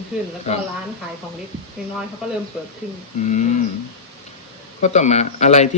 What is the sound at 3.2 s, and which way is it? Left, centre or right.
Speech, left.